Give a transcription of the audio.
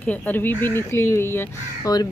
अरवी भी निकली हुई है और।